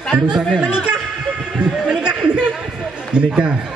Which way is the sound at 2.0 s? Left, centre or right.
Right.